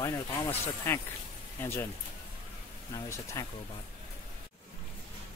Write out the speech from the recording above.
Lionel Thomas is a tank engine. Now he's a tank robot.